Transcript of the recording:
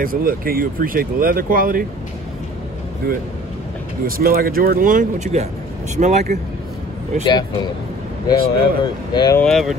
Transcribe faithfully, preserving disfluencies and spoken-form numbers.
So look, can you appreciate the leather quality? Do it. Do it smell like a Jordan one? What you got? It smell like a? It Definitely. They don't ever, they don't ever.